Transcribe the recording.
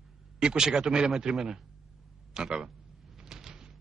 20 εκατομμύρια μετρημένα. Να τα δω.